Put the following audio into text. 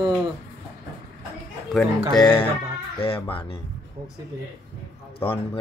เพิ่นแต่บาดนี้ 61 ตอนเพิ่